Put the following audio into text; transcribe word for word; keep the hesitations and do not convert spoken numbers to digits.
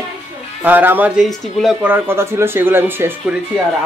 আর আমার যে স্টিকগুলো করার কথা ছিল সেগুলো আমি শেষ করেছি। আর।